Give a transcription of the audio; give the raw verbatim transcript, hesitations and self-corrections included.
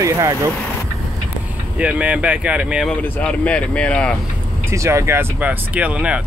You how I go. Yeah, man, back at it, man. Remember this automatic, man. Uh, teach y'all guys about scaling out.